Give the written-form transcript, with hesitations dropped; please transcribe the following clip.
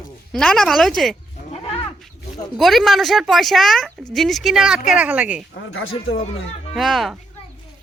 না না, ভালো হয়েছে। গরিব মানুষের পয়সা জিনিস কিনার আটকে রাখা লাগে। আমার ঘাসের তো অভাব নাই। হ্যাঁ।